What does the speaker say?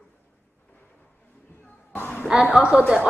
And also the